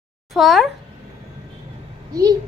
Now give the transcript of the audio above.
For? E.